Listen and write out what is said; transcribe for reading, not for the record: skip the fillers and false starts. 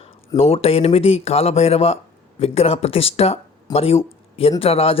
108 కాలభైరవ విగ్రహ ప్రతిష్ట మరియు యంత్రరాజ.